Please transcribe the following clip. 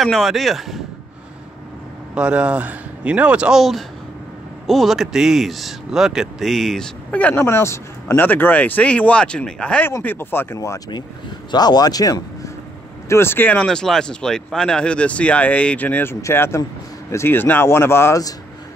Have no idea. But you know it's old. Ooh, look at these. Look at these. We got nothing else. Another gray. See, he watching me. I hate when people fucking watch me. So I watch him. Do a scan on this license plate. Find out who this CIA agent is from Chatham, because he is not one of ours.